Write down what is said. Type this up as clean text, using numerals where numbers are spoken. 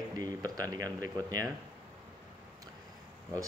Di pertandingan berikutnya. Nggak usah.